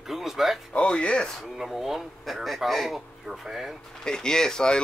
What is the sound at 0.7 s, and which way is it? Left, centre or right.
Speech, left.